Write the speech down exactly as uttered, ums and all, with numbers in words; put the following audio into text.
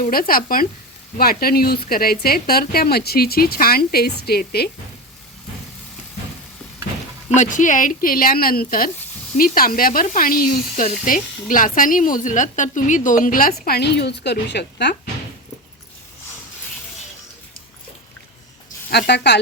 एवढंच आपण वाटण यूज करायचं आहे, तर त्या मच्छीची छान टेस्ट येते. मच्छी ॲड केल्यानंतर मी तांब्याभर पाणी यूज करते. ग्लासानी मोजलं तर तुम्ही दोन ग्लास पाणी यूज करू शकता. आता काल.